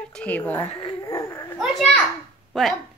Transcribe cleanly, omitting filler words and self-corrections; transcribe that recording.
Table. Watch out! What?